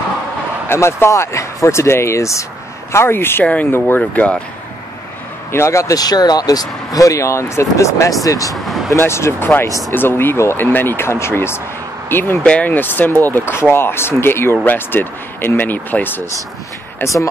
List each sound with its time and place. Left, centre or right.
0.7 s speech: left
2.9 s speech: left
4.0 s speech: centre
5.5 s speech: left
5.9 s speech: left
8.5 s vehicle: centre
9.0 s speech: left
12.4 s speech: left
17.0 s speech: left